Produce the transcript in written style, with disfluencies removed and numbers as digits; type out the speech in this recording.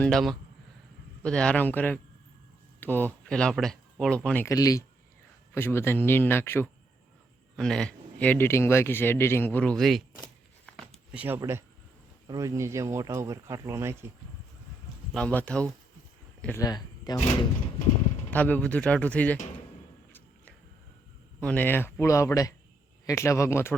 અંડામાં બધા આરામ કરે. તો પહેલાં આપણે ઓળું પાણી કરી લઈએ, પછી બધાને નીંદ નાખશું અને એડિટિંગ બાકી છે, એડિટિંગ પૂરું કરી પછી આપણે રોજની જેમ ઓટા ઉપર ખાટલો નાખી લાંબા થવું, એટલે ત્યાં સુધી ધાબે બધું ટાઢું થઈ જાય. અને પૂળો આપણે એટલા ભાગમાં થોડો.